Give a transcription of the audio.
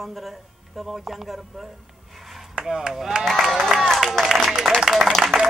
Te voglio ancora bene. Brava. Questa è una dichiarazione.